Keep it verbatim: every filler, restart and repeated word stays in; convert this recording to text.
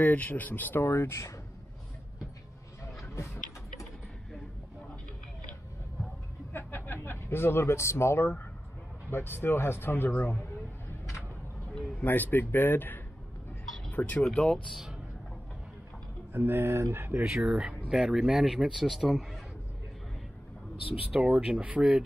Fridge, there's some storage. This is a little bit smaller, but still has tons of room. Nice big bed for two adults. And then there's your battery management system, some storage in the fridge.